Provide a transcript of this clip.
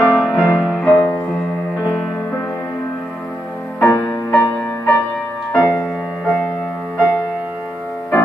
(no speech)